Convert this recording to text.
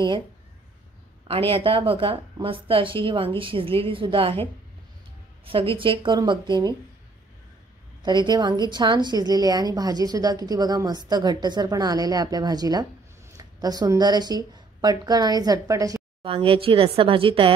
आणि आता बघा मस्त अशी ही वांगी शिजलेली सुद्धा आहे. सगळी चेक करून बघते मी. तर इथे वांगी छान शिजलेली आहे आणि भाजीसुद्धा किती बघा मस्त घट्टसरपणा आलेला आहे आपल्या भाजीला. तर सुंदर अशी पटकन आणि झटपट अशी वांग्याची रस्सा भाजी तयार.